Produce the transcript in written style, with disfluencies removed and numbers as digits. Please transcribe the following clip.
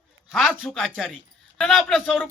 हा सुखाचारी. त्यांना आपलं स्वरूप.